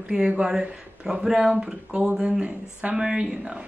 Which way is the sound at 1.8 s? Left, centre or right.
Right.